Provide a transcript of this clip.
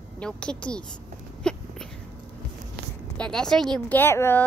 No kickies. Yeah, that's what you get, Rose.